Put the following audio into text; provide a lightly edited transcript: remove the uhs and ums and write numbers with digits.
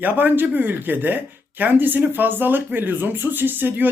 Yabancı bir ülkede kendisini fazlalık ve lüzumsuz hissediyor.